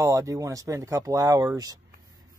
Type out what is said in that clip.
I do want to spend a couple hours.